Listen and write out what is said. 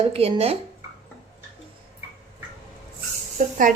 அளவுக்கு எண்ணெய். இப்போ.